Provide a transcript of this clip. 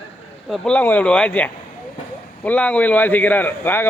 புல்லாங்குழல் இப்படி வாசியேன். புல்லாங்குழல் வாசிக்கிறார் ராக.